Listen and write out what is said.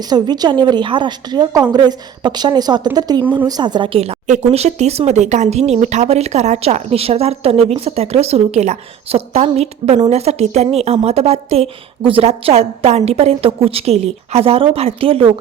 26 जानेवारी हा राष्ट्रीय काँग्रेस पक्षाने स्वातंत्र्य दिन म्हणून साजरा केला. 1930मध्ये गांधींनी मिठावरील कराच्या निषेधार्थ नवीन सत्याग्रह सुरू केला. स्वतः मीठ बनवण्यासाठी त्यांनी अहमदाबाद ते गुजरातच्या दांडीपर्यंत कूच केली. हजारो भारतीय लोक.